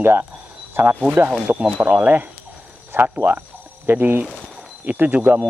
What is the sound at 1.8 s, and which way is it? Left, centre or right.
Speech, right.